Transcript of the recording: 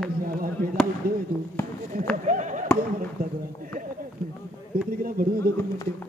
शाबाश, फिलहाल दो है तू। क्या फर्क था तेरा? तेरे के बढ़ू 2-3 मिनट।